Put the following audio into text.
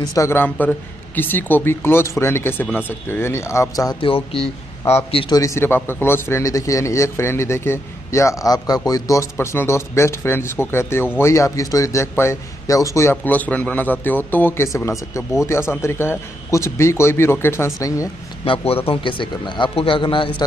Instagram पर किसी को भी क्लोज फ्रेंड कैसे बना सकते हो, यानी आप चाहते हो कि आपकी स्टोरी सिर्फ आपका क्लोज फ्रेंड ही देखे, यानी एक फ्रेंड ही देखे, या आपका कोई दोस्त, पर्सनल दोस्त, बेस्ट फ्रेंड जिसको कहते हो वही आपकी स्टोरी देख पाए, या उसको ही आप क्लोज फ्रेंड बनाना चाहते हो, तो वो कैसे बना सकते हो। बहुत ही आसान तरीका है, कुछ भी कोई भी रॉकेट साइंस नहीं है। मैं आपको बताता हूँ कैसे करना है। आपको क्या करना है,